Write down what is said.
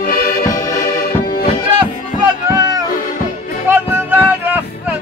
Graças a Deus, e pode dar graças a